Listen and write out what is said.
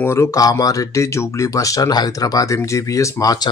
Kamareddy, Jubilee bus stand, Hyderabad MGBS, Macherla.